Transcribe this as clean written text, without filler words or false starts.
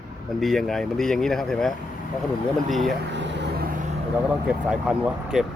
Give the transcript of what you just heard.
มันดียังไง มันดีอย่างนี้นะครับเห็นไหมเพราะขนุนเนื้อมันดีอะ เราก็ต้องเก็บสายพันธุ์ไว้เก็บ